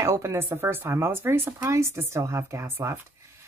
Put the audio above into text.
I opened this the first time, I was very surprised to still have gas left.